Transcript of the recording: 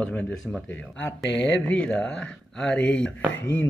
Mais ou menos desse material. Até virar areia fina.